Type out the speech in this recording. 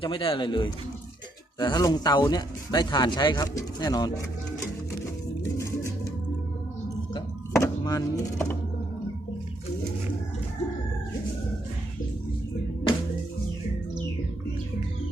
จะไม่ได้อะไรเลย แต่ถ้าลงเตาเนี่ยได้ถ่านใช้ครับ แน่นอน ก็ประมาณนี้